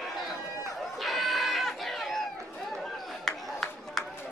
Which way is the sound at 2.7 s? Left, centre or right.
Centre.